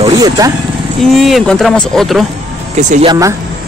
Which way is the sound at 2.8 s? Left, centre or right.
Right.